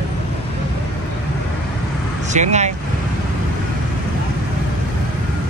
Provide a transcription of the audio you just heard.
Xiến ngay.